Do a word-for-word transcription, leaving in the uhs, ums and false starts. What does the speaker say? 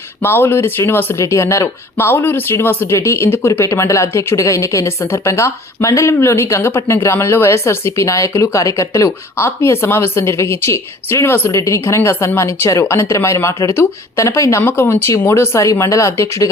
మావులూరి శ్రీనివాసులరెడ్డి అన్నారు. మావులూరు శ్రీనివాసులరెడ్డి ఇందుకూరుపేట మండల అధ్యక్షుడిగా ఎన్నికైన సందర్భంగా మండలంలోని గంగపట్నం గ్రామంలో వైఎస్సార్సీపీ నాయకులు, కార్యకర్తలు ఆత్మీయ సమావేశం నిర్వహించి శ్రీనివాసులరెడ్డిని ఘనంగా సన్మానించారు. అనంతరం ఆయన మాట్లాడుతూ, తనపై నమ్మకం ఉంచి మూడోసారి మండల అధ్యక్షుడిగా.